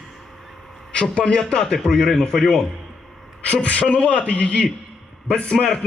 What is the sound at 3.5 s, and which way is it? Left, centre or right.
A man's voice, left.